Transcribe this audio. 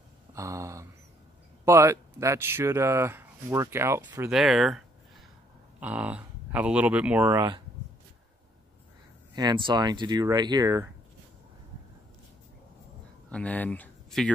But that should work out for there. Have a little bit more hand sawing to do right here, and then figure